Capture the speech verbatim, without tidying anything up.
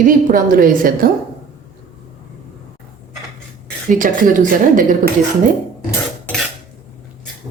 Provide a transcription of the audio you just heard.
ఇది ఇప్పుడు అందులో వేసేద్దాం. ఇది చక్కగా చూసారా, దగ్గరకు వచ్చేసింది.